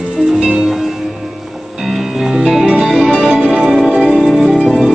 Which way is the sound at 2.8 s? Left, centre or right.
Centre.